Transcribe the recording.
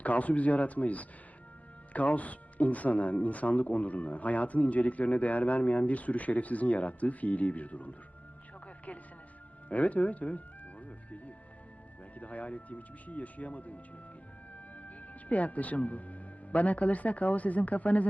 Kaosu biz yaratmayız. Kaos insana, insanlık onuruna, hayatın inceliklerine değer vermeyen bir sürü şerefsizin yarattığı fiili bir durumdur. Çok öfkelisiniz. Evet. Doğru, öfkeliyim. Belki de hayal ettiğim hiçbir şey yaşayamadığım için öfkeliyim. İlginç bir yaklaşım bu. Bana kalırsa kaos sizin kafanızın.